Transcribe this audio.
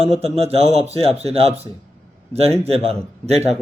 તમને જવાબ આપશે, આપશે ને આપશે. જય હિન્દ, જય ભારત, જય ઠાકોર.